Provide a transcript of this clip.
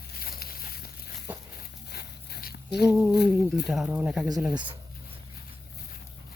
ওই দুইটা আরো অনেক আগে চলে গেছে।